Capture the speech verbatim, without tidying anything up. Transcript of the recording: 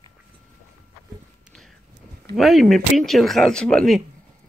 ვაიმე, პინჩერ ხალცბანი.